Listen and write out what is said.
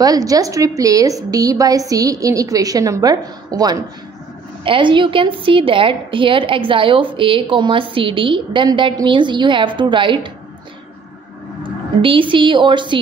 Well, just replace D by C in equation number 1. As you can see that here xi of A comma CD, then that means you have to write DC or.